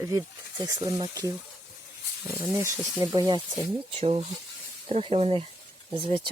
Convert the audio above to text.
Від цих слимаків. Вони щось не бояться нічого. Трохи вони, звичайно.